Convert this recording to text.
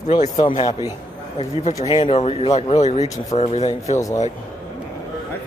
Really thumb happy. Like if you put your hand over it, you're like really reaching for everything, it feels like.